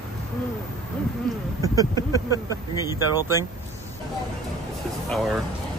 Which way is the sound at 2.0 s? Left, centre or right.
Centre.